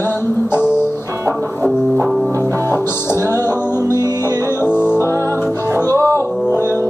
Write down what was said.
Just tell me if I'm going.